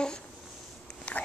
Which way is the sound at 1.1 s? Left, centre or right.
Left.